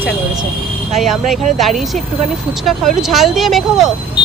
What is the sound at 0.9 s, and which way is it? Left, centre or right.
Speech, centre.